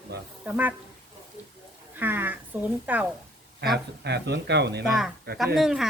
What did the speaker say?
บ่ ก็มัก509 509นี่นะ จ้ากับ ก็คือ 1 5